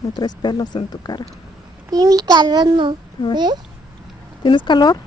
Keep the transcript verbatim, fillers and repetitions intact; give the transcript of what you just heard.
No traes pelos en tu cara. Y mi cara no. A ver. ¿Eh? ¿Tienes calor?